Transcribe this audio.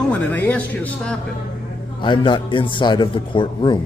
And I asked you to stop it. I'm not inside of the courtroom.